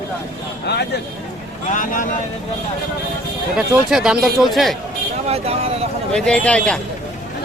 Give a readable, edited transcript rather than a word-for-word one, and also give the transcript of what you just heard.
এটা চলছে, দাম দর চলছে। এই যে এটা।